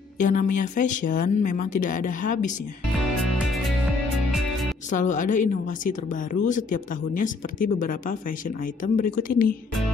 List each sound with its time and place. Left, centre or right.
0.2 s speech: left
4.8 s speech: left